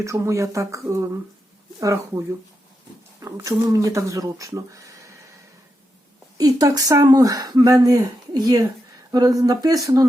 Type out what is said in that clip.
Чому я так рахую, чому мені так зручно. І так само в мене є написано.